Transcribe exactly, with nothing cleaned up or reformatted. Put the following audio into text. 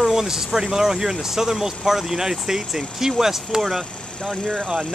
Everyone, this is Freddy Melero here in the southernmost part of the United States in Key West, Florida, down here uh,